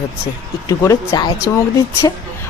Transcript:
হচ্ছে, একটু করে চায়ে চুমুক দিচ্ছে।